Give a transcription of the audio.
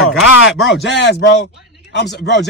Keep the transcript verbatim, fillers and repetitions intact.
God, bro, Jazz, bro. I'm so, bro.